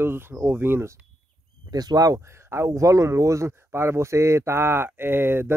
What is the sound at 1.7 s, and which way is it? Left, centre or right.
Speech, right.